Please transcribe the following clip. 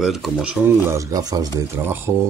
Ver cómo son las gafas de trabajo.